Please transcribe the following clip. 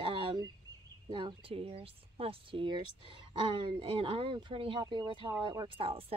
No, 2 years, last 2 years. And I'm pretty happy with how it works out. So.